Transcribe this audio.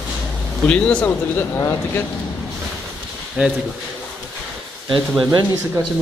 Погледни на само да видя. А, така. Ето го. Ето ме мен и се качваме.